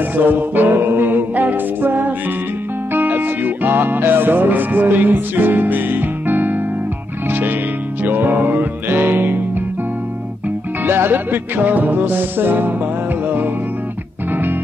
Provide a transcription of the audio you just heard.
So expressed as you are everything to me. Change your name, let it become the same, my love.